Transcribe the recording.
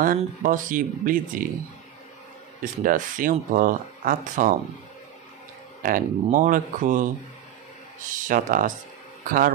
One possibility is the simple atom and molecule such as carbon.